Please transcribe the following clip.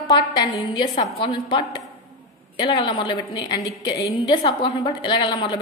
Part and India subcontinent part ఎలాగెలా మొదలుపెట్టినాయి and India sub continent part ఎలాగెలా మొదలు.